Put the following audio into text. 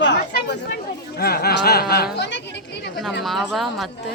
ನಮ್ಮ ಮಾವ ಮತ್ತು.